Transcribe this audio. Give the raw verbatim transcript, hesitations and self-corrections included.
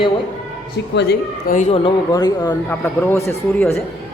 હોય શીખવા જેવી. તો અહીં જો નવો ગ્રહ, આપણા ગ્રહો છે, સૂર્ય છે.